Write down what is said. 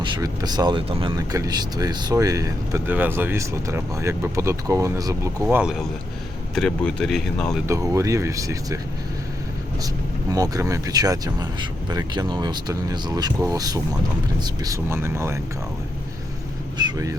Що відписали там енне кількість і сої, ПДВ завісло, треба. Якби податково не заблокували, але требують оригінали договорів і всіх цих з мокрими печатями, щоб перекинули остальні залишкова сума. Там, в принципі, сума не маленька, але що її